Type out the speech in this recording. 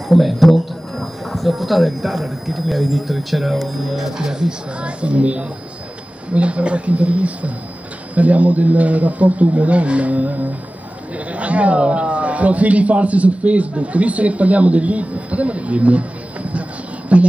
Com'è? Pronto? Devo portare la chitarra perché tu mi avevi detto che c'era un chitarrista, quindi vogliamo fare qualche intervista? Parliamo del rapporto uomo-donna, no, profili falsi su Facebook, visto che parliamo del libro, parliamo del libro.